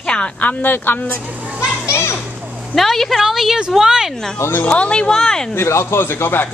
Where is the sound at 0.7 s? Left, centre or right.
Left.